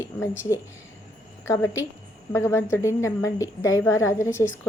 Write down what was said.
మంచిదే. కాబట్టి భగవంతుడిని నమ్మండి, దైవారాధన చేసుకోండి.